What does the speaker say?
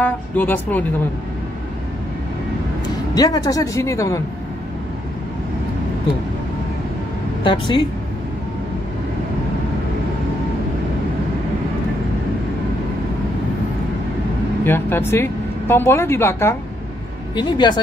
12 Pro nih teman-teman. Dia ngecasnya di sini teman-teman. Tuh. Type C. Ya, Type C. Tombolnya di belakang. Ini biasanya.